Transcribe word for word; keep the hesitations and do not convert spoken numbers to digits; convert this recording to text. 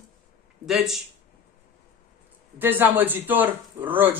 Deci, dezamăgitor R O G.